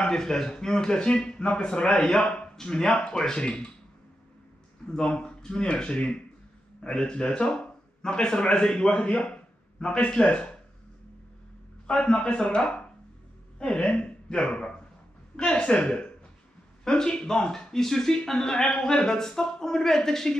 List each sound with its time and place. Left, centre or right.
0.0 s a man's voice: centre
4.8 s a man's voice: left
12.0 s a man's voice: left; by 20.3 s centre